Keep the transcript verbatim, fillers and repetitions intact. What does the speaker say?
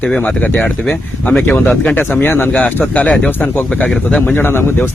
ಮಾತುಕತೆ ಆಡ್ತೀವಿ. ಆಮೇಲೆ ಒಂದು ಹತ್ತು ಗಂಟೆ ಸಮಯ, ನನ್ಗೆ ಅಷ್ಟೊತ್ತು ಕಾಲೇ ದೇವಸ್ಥಾನಕ್ಕೆ ಹೋಗ್ಬೇಕಾಗಿರ್ತದೆ. ಮಂಜುಣ್ಣ ನಮ್ಗೆ ದೇವಸ್ಥಾನ.